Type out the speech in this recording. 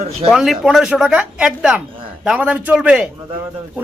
Only 1500 টাকা একদম। হ্যাঁ। দামাদামি চলবে? কোনো দামাদামি।